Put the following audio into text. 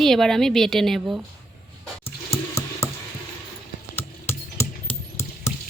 এবার আমি বেটে নেব।